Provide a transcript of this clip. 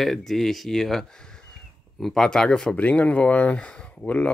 Die hier ein paar Tage verbringen wollen, Urlaub.